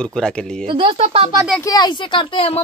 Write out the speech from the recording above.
कुरकुरा के लिए। तो दोस्तों पापा देखिए ऐसे करते हैं।